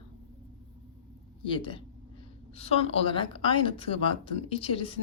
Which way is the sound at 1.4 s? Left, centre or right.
Centre.